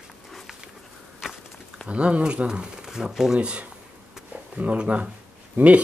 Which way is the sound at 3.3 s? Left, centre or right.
Right.